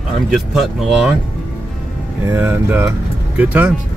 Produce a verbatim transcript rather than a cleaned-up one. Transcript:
I'm just putting along, and uh, good times.